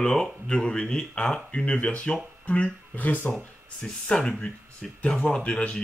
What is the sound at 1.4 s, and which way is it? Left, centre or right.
Speech, centre.